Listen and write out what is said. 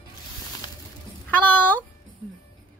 Hello。